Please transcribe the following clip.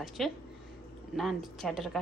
እና እንዲች አድርጋ።